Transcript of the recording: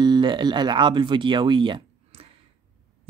الألعاب الفيديوية.